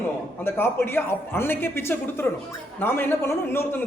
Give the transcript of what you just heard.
அந்த காப்படியை அன்னைக்கே பிச்சை கொடுத்துடணும். நாம என்ன பண்ணணும்? இன்னொருத்தன்.